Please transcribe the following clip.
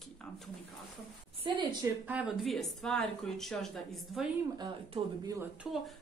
Skidam to nikako. Sljedeće, pa evo dvije stvari koje ću još da izdvojim, to bi bilo to.